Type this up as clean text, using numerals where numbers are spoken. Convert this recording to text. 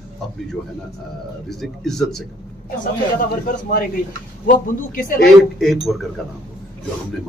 अपनी जो है ना रिज़्क इज्जत से कमाएं। सबसे ज्यादा वर्कर्स मारे गए, वो बंदूक कैसे? एक एक वर्कर का नाम जो हमने।